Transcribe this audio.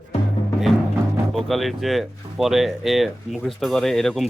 এই ভোকালিস্ট যে পরে এ মুখস্থ করে এরকম।